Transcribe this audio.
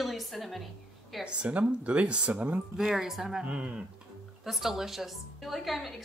Really cinnamony. Here. Cinnamon? Do they use cinnamon? Very cinnamon. That's delicious. I feel like I'm